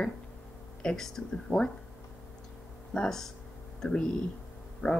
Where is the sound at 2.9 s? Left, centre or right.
Centre.